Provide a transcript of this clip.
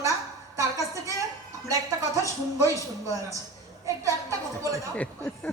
না, তার কাছ থেকে আমরা একটা কথা শুনবোই শুনবো আজ। একটু একটা কথা বলে দাও।